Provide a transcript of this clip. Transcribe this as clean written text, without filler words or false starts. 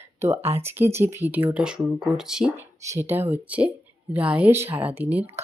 তো আজকে যে ভিডিওটা শুরু করছি সেটা হচ্ছে রায়ের সারাদিনের।